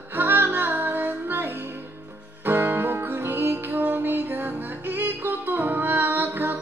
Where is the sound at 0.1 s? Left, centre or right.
Right.